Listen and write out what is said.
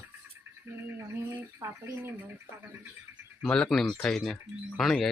એ અમે પાપડીને મગ ખાવાની. મલકની થઈને ઘણી.